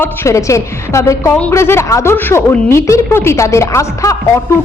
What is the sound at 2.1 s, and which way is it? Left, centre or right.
A woman's voice, left.